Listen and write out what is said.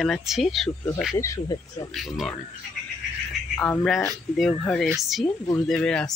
জানাচ্ছি সুপ্রভাতের শুভেচ্ছা। আমরা দেওঘরে এসেছি গুরুদেবের।